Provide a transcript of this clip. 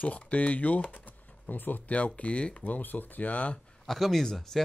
Sorteio. Vamos sortear o quê? Vamos sortear a camisa, certo?